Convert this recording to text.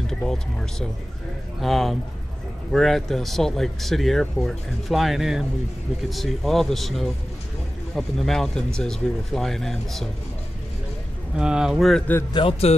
To Baltimore. So we're at the Salt Lake City Airport, and flying in, we could see all the snow up in the mountains as we were flying in. So we're at the Delta.